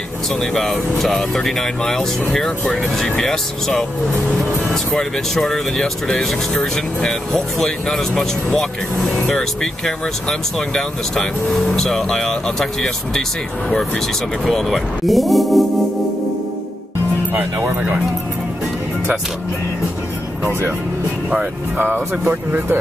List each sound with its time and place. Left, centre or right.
0.4 s speech: centre
4.9 s speech: centre
14.4 s speech: centre
17.3 s speech: right
21.7 s speech: right